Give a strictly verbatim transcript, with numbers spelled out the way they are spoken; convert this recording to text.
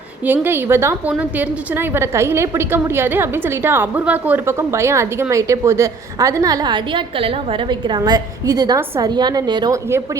எங்கே இவ தான் பொண்ணுன்னு தெரிஞ்சிச்சுன்னா இவரை கையிலே பிடிக்க முடியாது அப்படின்னு சொல்லிட்டு அபூர்வாக்கு ஒரு பக்கம் பயம் அதிகமாயிட்டே போகுது. அதனால அடியாட்கள் எல்லாம் வர வைக்கிறாங்க. இதுதான் சரியான நேரம். எப்படி.